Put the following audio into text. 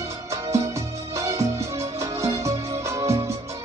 (no speech)